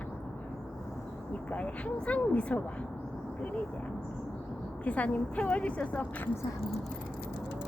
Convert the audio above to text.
입가에 항상 미소가 끊이지 않게 기사님 태워주셔서 감사합니다.